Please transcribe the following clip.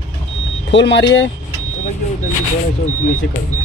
Full मारिए। थोड़ा सा नीचे कर।